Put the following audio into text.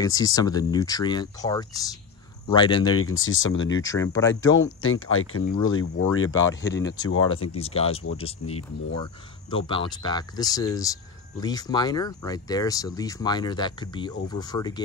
You can see some of the nutrient parts right in there. You can see some of the nutrient, but I don't think I can really worry about hitting it too hard. I think these guys will just need more. They'll bounce back. This is leaf miner right there. So leaf miner, that could be over fertigated.